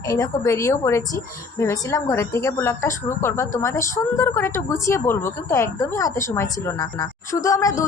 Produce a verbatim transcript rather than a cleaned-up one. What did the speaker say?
এই দেখো বেরিয়েও পড়েছি। ভেবেছিলাম ঘরের থেকে ব্লগটা শুরু করবো, তোমাদের সুন্দর করে একটু গুছিয়ে বলবো, কিন্তু একদমই হাতে সময় ছিল না। শুধু আমরা।